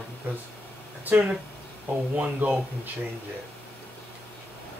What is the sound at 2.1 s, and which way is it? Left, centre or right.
Speech, right.